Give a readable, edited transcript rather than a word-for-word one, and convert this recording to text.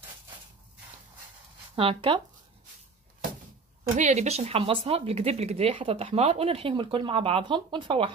هكا، وهي اللي باش نحمصها بالقدا بالقدا حتى تحمر، ونرحيهم الكل مع بعضهم ونفوحهم.